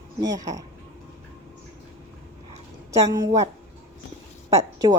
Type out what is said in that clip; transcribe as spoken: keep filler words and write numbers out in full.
เนี่ยค่ะ จังหวัด ประจวบ